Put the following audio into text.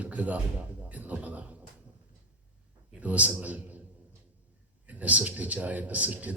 നിൽക്കുക എന്നുള്ളതാണ്. ഈ ദിവസങ്ങൾ എന്നെ സൃഷ്ടിച്ച എന്റെ സൃഷ്ടി.